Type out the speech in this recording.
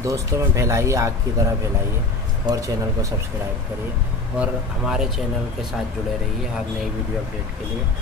दोस्तों में फैलाइए, आग की तरह फैलाइए और चैनल को सब्सक्राइब करिए और हमारे चैनल के साथ जुड़े रहिए हर नई वीडियो अपडेट के लिए।